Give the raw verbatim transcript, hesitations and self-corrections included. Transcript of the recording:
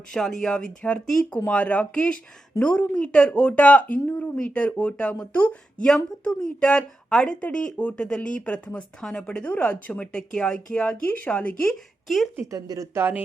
ಶಾಲೆಯ ವಿದ್ಯಾರ್ಥಿ ಕುಮಾರ್ ರಾಕೇಶ್ ನೂರು ಮೀಟರ್ ಓಟ, ಇನ್ನೂರು ಮೀಟರ್ ಓಟ ಮತ್ತು ಎಂಬತ್ತು ಮೀಟರ್ ಅಡೆತಡೆ ಓಟದಲ್ಲಿ ಪ್ರಥಮ ಸ್ಥಾನ ಪಡೆದು ರಾಜ್ಯಮಟ್ಟಕ್ಕೆ ಆಯ್ಕೆಯಾಗಿ ಶಾಲೆಗೆ ಕೀರ್ತಿ ತಂದಿರುತ್ತಾನೆ.